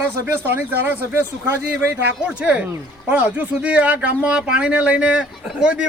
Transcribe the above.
ધારાસભ્ય, સ્થાનિક ધારાસભ્ય સુખાજીભાઈ ઠાકોર છે, પણ હજુ સુધી આ ગામમાં પાણીને લઈને કોઈ દિવસ.